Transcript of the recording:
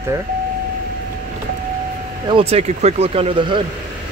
There. And we'll take a quick look under the hood.